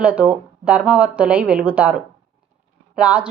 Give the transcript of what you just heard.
ధర్మవర్తులై వెలుగుతారు. రాజు.